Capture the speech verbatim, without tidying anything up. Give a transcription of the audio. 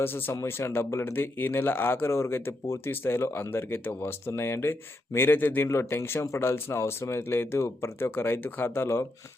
సంబంధించిన డబ్బులు అనేది ఈ నెల ఆఖరి వరకు అయితే పూర్తి స్థాయిలో అందరికైతే వస్తున్నాయండి. మీరైతే దీంట్లో టెన్షన్ పడాల్సిన అవసరం అయితే లేదు. ప్రతి ఒక్క రైతు ఖాతాలో.